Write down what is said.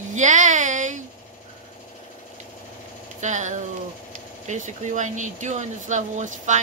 Yay! So, basically what I need to do in this level is find